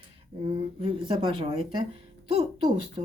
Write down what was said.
Ви забажаєте, то товсту.